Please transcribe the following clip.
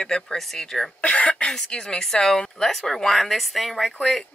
The procedure. Excuse me. So let's rewind this thing right quick.